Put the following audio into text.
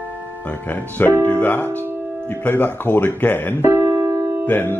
Okay, so you do that, you play that chord again, then